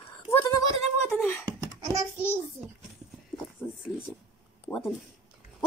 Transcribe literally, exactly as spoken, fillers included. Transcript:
Вот она, вот она, вот она. Она в слизи. Как в слизи. Вот она.